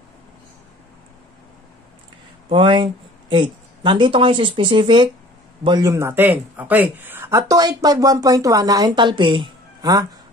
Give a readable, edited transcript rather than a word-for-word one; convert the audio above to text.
0.8. Nandito ngayon sa specific volume natin. Okay. At 2851.1 na enthalpy, ha?